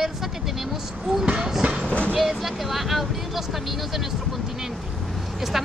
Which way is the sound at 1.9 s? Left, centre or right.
Left.